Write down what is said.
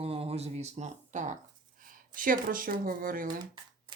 Допомогу, звісно. Так. Ще про що говорили?